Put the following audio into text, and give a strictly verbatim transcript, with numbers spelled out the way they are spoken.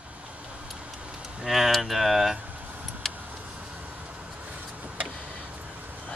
And uh,